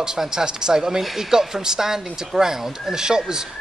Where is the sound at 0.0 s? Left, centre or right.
Right.